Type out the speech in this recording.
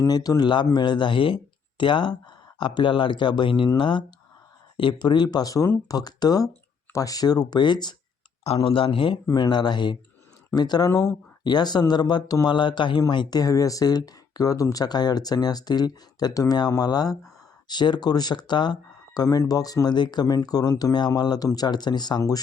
योजनेतून लाभ मिळत आहे त्या आपल्या लाडक्या बहिणींना एप्रिलपासून फक्त 500 रुपयेच अनुदान हे मिळणार आहे. मित्रांनो, या संदर्भात तुम्हाला काही माहिती हवी असेल किंवा तुमच्या काही अडचणी असतील त्या तुम्ही आम्हाला शेअर करू शकता. कमेंट बॉक्समध्ये कमेंट करून तुम्ही आम्हाला तुमच्या अडचणी सांगू.